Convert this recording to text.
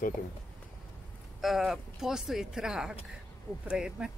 O tome? Postoji trag u predmetu.